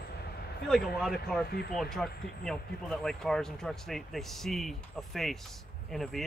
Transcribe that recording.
I feel like a lot of car people and truck, you know, people that like cars and trucks, they see a face in a vehicle.